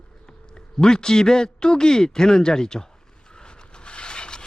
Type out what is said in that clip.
물집에 뚝이 되는 자리죠.